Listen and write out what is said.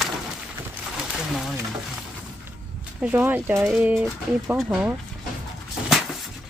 Rồi cho y bóng hổ.